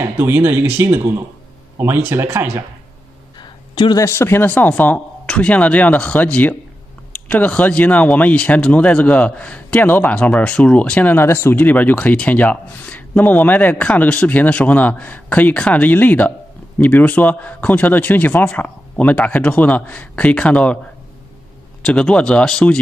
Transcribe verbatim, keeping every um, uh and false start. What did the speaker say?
抖音的一个新的功能，我们一起来看一下。就是在视频的上方出现了这样的合集，这个合集呢，我们以前只能在这个电脑版上边输入，现在呢，在手机里边就可以添加。那么我们在看这个视频的时候呢，可以看这一类的，你比如说空调的清洗方法，我们打开之后呢，可以看到这个作者收集。